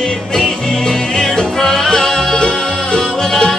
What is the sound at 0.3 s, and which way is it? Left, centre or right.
Music, left.